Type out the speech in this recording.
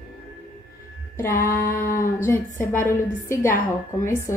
Pra... Gente, isso é barulho de cigarro, ó. Começou.